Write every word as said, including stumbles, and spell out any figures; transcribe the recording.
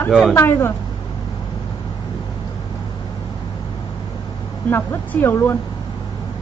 Rồi. Trên tay rồi. Nọc rất chiều luôn.